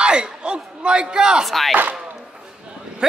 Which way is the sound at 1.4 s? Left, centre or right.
Centre.